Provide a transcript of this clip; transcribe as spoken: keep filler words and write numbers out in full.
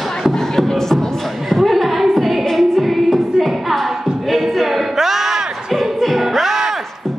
When I say enter, you say act. Enter. Act! Enter. Act!